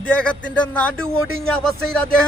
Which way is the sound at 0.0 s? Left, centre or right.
Centre.